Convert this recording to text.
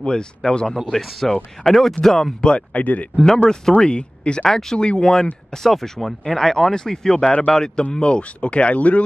was on the list. So I know it's dumb, but I did it. Number 3 is actually one, a selfish one, and I honestly feel bad about it the most. Okay, I literally